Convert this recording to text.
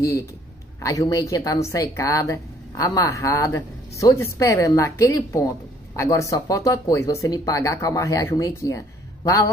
Henrique. A jumentinha tá no secada, amarrada, só te esperando naquele ponto. Agora só falta uma coisa, você me pagar que eu amarrei a jumentinha. Vá.